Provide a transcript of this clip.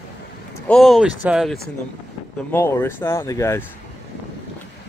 Always targeting the motorists, aren't they, guys?